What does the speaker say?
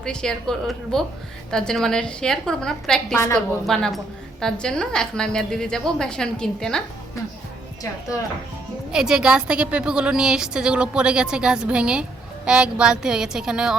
Share করব, তার জন্য মানে শেয়ার করবো না, প্র্যাকটিস করবো, বানাবো। তার জন্য এখন আমি আর দিদি যাবো বেসন কিনতে না। তো এই যে গাছ থেকে পেঁপেগুলো নিয়ে এসেছে, যেগুলো পড়ে গেছে গাছ ভেঙে এক বালতি হয়ে গেছে। এখানে।